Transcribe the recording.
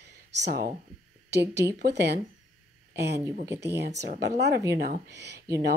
So dig deep within and you will get the answer. But a lot of you know. You know.